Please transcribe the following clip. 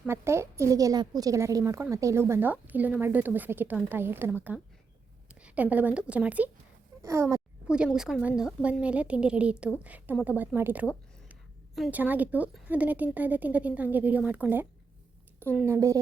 ಮತ್ತು ಇಲ್ಲಿಗೆಲ್ಲ ಪೂಜೆಗೆಲ್ಲ ರೆಡಿ ಮಾಡ್ಕೊಂಡು ಮತ್ತೆ ಇಲ್ಲಿಗೆ ಬಂದು, ಇಲ್ಲೂ ಮಡ್ಡು ತುಂಬಿಸ್ಬೇಕಿತ್ತು ಅಂತ ಹೇಳ್ತು ನಮ್ಮಕ್ಕ. ಟೆಂಪಲ್ ಬಂದು ಪೂಜೆ ಮಾಡಿಸಿ, ಮತ್ತು ಪೂಜೆ ಮುಗಿಸ್ಕೊಂಡು ಬಂದು ಬಂದಮೇಲೆ ತಿಂಡಿ ರೆಡಿ ಇತ್ತು. ಟೊಮೊಟೊ ಬಾತ್ ಮಾಡಿದರು, ಚೆನ್ನಾಗಿತ್ತು. ಅದನ್ನೇ ತಿಂತಾಯಿದ್ದೆ. ತಿಂತ ತಿಂತ ಹಂಗೆ ವೀಡಿಯೋ ಮಾಡಿಕೊಂಡೆ. ಇನ್ನು ಬೇರೆ.